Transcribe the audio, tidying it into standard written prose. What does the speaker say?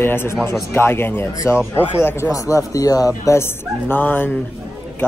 SS Martial Arts Gigan yet. So hopefully I can just left the best non-Gigan.